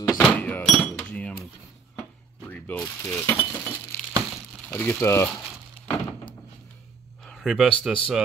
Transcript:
This is the GM rebuild kit. I had to get the Raybestos